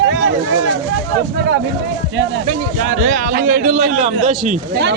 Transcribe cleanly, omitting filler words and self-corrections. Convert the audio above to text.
আলু এইটা লইলাম দেশি।